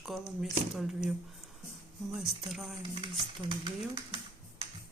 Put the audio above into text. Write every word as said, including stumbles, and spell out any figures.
Школа, місто Львів. Ми стираємо місто Львів.